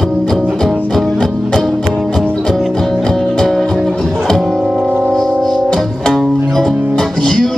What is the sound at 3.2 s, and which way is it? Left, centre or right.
Music, left.